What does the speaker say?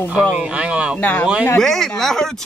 Bro. I mean, I ain't gonna lie. Nah, one. Wait, let her.